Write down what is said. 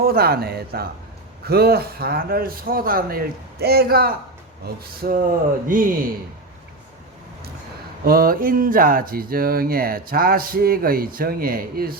쏟아내다. 그 한을 쏟아낼 때가 없으니 인자지정에 자식의 정에.